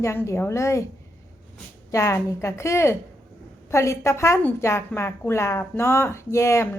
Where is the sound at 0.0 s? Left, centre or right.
Left.